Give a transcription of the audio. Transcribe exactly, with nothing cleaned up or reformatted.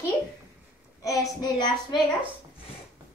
Aquí es de Las Vegas.